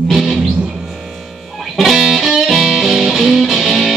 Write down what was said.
(no speech)